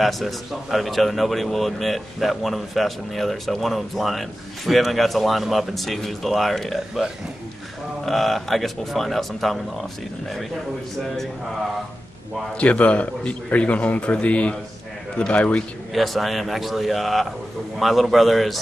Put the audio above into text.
Fastest out of each other. Nobody will admit that one of them's faster than the other, so one of them's lying. We haven't got to line them up and see who's the liar yet, but I guess we'll find out sometime in the off season maybe. Do you have a? Are you going home for the bye week? Yes, I am. Actually, my little brother is.